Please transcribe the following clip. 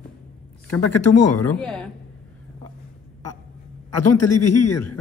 Come back tomorrow? Yeah. I don't live here.